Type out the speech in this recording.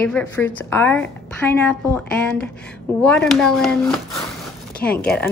Favorite fruits are pineapple and watermelon. Can't get